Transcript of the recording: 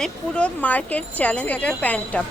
পুরো market challenge. এটা প্যান্টটা।